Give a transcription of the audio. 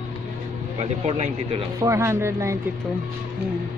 Bali, 492 lang. 492. Ayan.